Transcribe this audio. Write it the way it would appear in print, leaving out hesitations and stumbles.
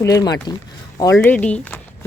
ফুলের মাটি অলরেডি।